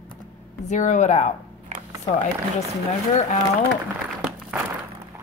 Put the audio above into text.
Zero it out. So I can just measure out.